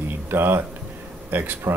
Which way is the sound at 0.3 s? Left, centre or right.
Right.